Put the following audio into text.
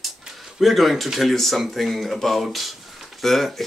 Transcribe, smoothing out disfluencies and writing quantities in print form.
We are going to tell you something about the